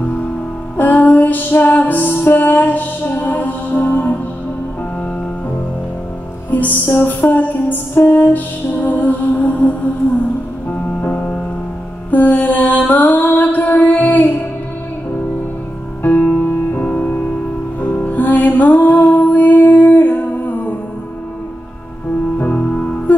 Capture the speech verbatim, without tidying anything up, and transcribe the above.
I wish I was special. You're so fucking special. But I'm a creep. I'm a weirdo.